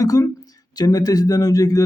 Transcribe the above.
Cennette sizden öncekiler.